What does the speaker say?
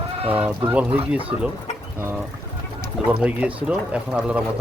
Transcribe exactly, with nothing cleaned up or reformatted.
দুর্বল হয়ে গিয়েছিল, দুর্বল হয়ে গিয়েছিল। এখন আল্লাহর রহমতে।